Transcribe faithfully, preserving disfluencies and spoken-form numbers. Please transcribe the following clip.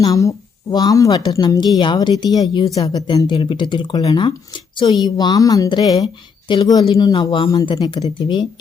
ನಾವು warm water ನಮಗೆ ಯಾವ ರೀತಿಯ ಯೂಸ್ ಆಗುತ್ತೆ ಅಂತ ಹೇಳ್ಬಿಟ್ಟು ತಿಳ್ಕೊಳ್ಳೋಣ. ಸೊ ಈ ವಾಮ್ ಅಂದರೆ ತೆಲುಗು ಅಲ್ಲಿನೂ ನಾವು ವಾಮ್ ಅಂತಲೇ ಕರಿತೀವಿ.